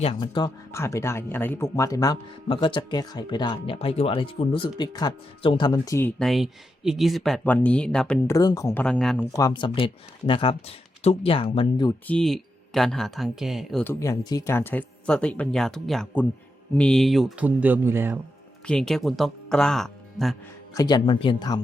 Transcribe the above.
อย่างมันก็ผ่านไปได้อะไรที่ผูกมัดเห็นไหมมันก็จะแก้ไขไปได้เนี่ยไพ่คือว่าอะไรที่คุณรู้สึกติดขัดจงทำทันทีในอีก 28 วันนี้นะเป็นเรื่องของพลังงานของความสำเร็จนะครับ ทุกอย่างมันอยู่ที่การหาทางแก้ทุกอย่างอยู่ที่การใช้สติปัญญาทุกอย่างคุณมีอยู่ทุนเดิมอยู่แล้ว เพียงแค่คุณต้องกล้านะขยันมันเพียรทำ